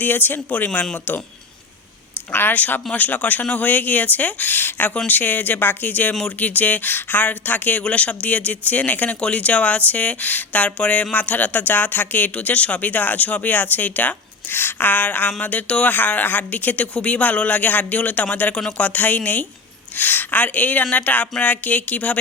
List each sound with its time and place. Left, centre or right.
0.0 s speech: left
2.3 s speech: left